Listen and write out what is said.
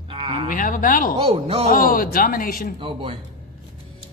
And we have a battle. Oh, no. Oh, domination. Oh, boy.